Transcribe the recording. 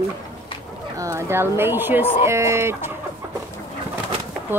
Dalmatius Earth.